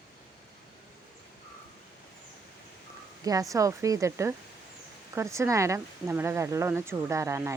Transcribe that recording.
Gas off ചെയ്തിട്ട് കുറച്ച് നേരം നമ്മുടെ വെള്ളം ഒന്ന് ചൂടാറാനായി.